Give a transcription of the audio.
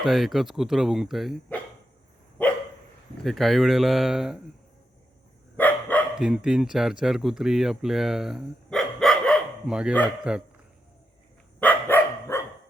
एकच कुत्रं भुंकतंय. ते काही वेळेला तीन तीन चार चार कुत्री आपल्या मागे लागतात.